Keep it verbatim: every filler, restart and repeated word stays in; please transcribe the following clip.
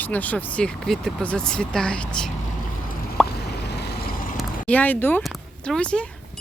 Що всіх квіти позацвітають. Я йду, друзі.